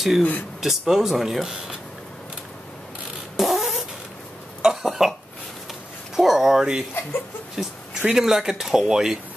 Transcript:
To dispose on you. Oh, poor Artie. Just treat him like a toy.